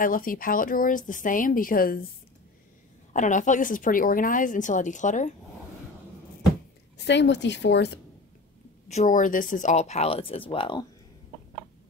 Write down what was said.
I left the palette drawers the same because, I don't know, I feel like this is pretty organized until I declutter. Same with the fourth drawer, this is all palettes as well.